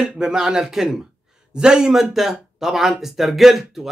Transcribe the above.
بمعنى الكلمة، زي ما انت طبعا استرجلت.